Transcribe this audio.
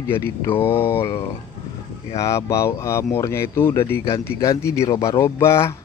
Jadi dol. Ya, murnya itu udah diganti-ganti, dirubah-rubah.